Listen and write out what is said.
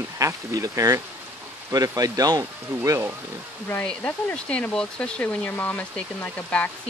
Have to be the parent, but if I don't, who will? You know? Right. That's understandable, especially when your mom has taken like a back seat.